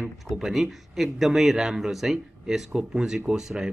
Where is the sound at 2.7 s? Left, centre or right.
Centre.